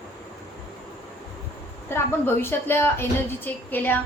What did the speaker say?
तर आपण भविष्यातल्या एनर्जी चेक केल्या.